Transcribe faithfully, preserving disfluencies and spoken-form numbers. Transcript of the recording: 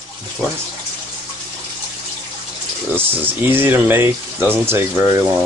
What? This is easy to make, doesn't take very long.